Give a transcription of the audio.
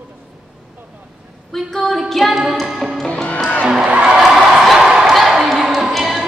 We go together. Better you and